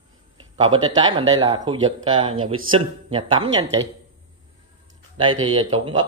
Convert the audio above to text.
Còn bên tay trái mình đây là khu vực nhà vệ sinh, nhà tắm nha anh chị. Đây thì chủ cũng ốp.